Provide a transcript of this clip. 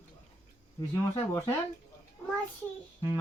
ঋষিমশাই বসেন। মাসি।